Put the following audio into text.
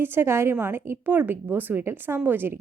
കാര്യമാണ് ഇപ്പോൾ big boss വീട്ടിൽ സംഭവിച്ചിരിക്കുന്നത്.